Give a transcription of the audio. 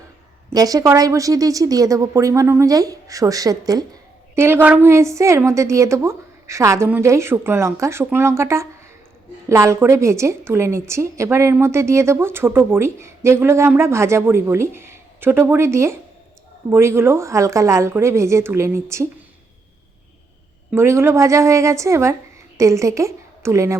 গ্যাসে কড়াই বসিয়ে দিয়েছি, দিয়ে দেবো পরিমাণ অনুযায়ী সর্ষের তেল। তেল গরম হয়ে এসছে, এর মধ্যে দিয়ে দেবো স্বাদ অনুযায়ী শুকনো লঙ্কা। শুকনো লঙ্কাটা লাল করে ভেজে তুলে নিচ্ছি। এবার এর মধ্যে দিয়ে দেবো ছোটো বড়ি, যেগুলোকে আমরা ভাজা বড়ি বলি। ছোটো বড়ি দিয়ে বড়িগুলো হালকা লাল করে ভেজে তুলে নিচ্ছি। বড়িগুলো ভাজা হয়ে গেছে, এবার তেল থেকে তুলে নেব।